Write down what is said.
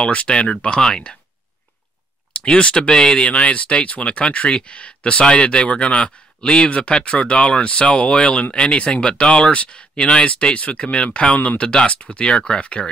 Standard behind. Used to be the United States, when a country decided they were going to leave the petrodollar and sell oil and anything but dollars, the United States would come in and pound them to dust with the aircraft carrier.